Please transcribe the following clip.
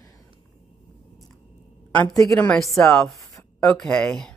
I'm thinking to myself, okay,